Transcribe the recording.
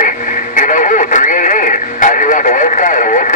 You know who? 388. Out here on the west side of West.